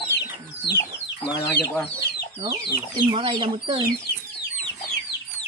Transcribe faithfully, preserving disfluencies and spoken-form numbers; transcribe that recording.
Mahalaga ko ah. No? Timaray na mo to.